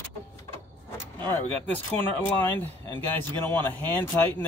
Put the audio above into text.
All right, we got this corner aligned, and guys, you're gonna wanna hand tighten